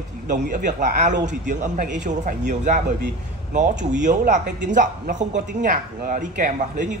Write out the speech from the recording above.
Đồng nghĩa việc là alo thì tiếng âm thanh echo nó phải nhiều ra, bởi vì nó chủ yếu là cái tiếng giọng, nó không có tiếng nhạc đi kèm vào. Nếu như.